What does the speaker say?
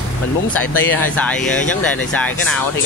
Mình muốn xài tia hay xài vấn đề này xài cái nào thì.